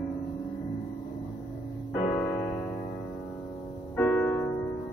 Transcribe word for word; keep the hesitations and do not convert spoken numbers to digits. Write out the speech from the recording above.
(no speech)